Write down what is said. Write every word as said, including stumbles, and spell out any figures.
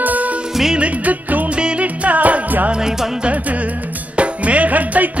மீனுக்கு தூண்டிலிட்டா யானை வந்தது, மேகத்தை.